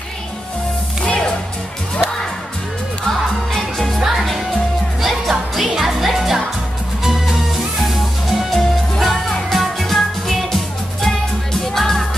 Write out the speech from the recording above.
3, 2, 1. All engines running. Lift off, we have liftoff. Rocket, rocket, rocket, take off.